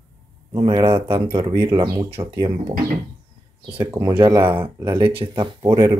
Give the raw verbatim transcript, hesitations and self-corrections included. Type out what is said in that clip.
No me agrada tanto hervirla mucho tiempo. Entonces, como ya la, la leche está por hervir,